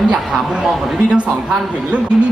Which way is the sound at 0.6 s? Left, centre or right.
Centre.